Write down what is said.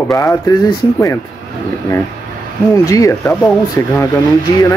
Cobrar 350, né? Um dia, tá bom, você arranca num dia, né?